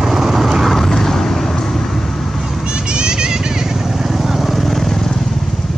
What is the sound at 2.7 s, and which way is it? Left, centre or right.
Vehicle, right.